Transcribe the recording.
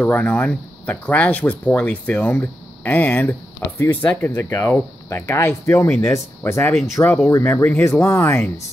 Run on, the crash was poorly filmed, and a few seconds ago, the guy filming this was having trouble remembering his lines.